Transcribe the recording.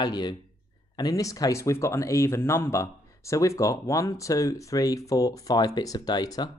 And in this case, we've got an even number. So we've got 1, 2, 3, 4, 5 bits of data.